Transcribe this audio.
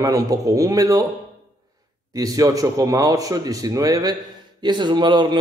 Mano un poco húmedo, 18,8, 19, y ese es un valor.